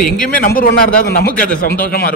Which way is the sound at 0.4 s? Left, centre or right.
Left.